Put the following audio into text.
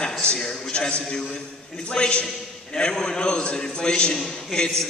Tax here, which has to do with inflation. And everyone knows that inflation hits.